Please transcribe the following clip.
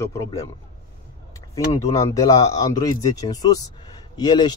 Problemă. Fiind un de la Android 10 în sus, ele.